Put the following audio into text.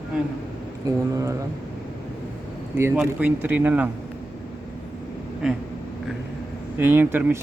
Ayun. Uno na lang. Di yan 1.3 na lang. Eh. Yan yung thermistor.